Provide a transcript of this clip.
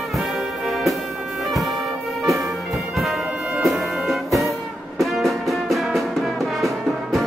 (no speech)